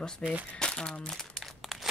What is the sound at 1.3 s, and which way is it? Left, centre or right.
Crumpling, centre.